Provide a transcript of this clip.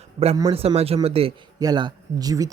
ब्राह्मण समाजामध्ये याला जीवित.